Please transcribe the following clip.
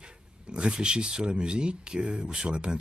réfléchissent sur la musique ou sur la peinture.